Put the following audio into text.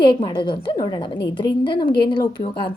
ಹೇಗೆ ಮಾಡೋದು ಅಂತ ನೋಡೋಣ ಬನ್ನಿ. ಇದರಿಂದ ನಮಗೇನೆಲ್ಲ ಉಪಯೋಗ.